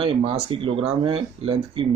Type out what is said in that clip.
ये मास की किलोग्राम है, लेंथ की।